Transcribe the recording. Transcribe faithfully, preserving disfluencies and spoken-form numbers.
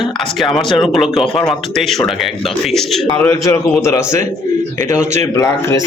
আজকে আমার চ্যানেল উপলক্ষে অফার মাত্র তেইশশো টাকা, একদম ফিক্সড। আরো এক জোড়া কবুতর আছে, এটা হচ্ছে ব্ল্যাক।